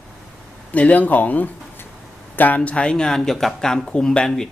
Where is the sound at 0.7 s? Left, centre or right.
Left.